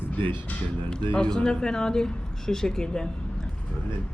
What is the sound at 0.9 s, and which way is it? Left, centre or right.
Speech, left.